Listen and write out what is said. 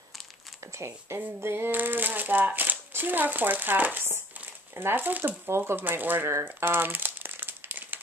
Okay, and then I got two more 4-packs, and that's like the bulk of my order.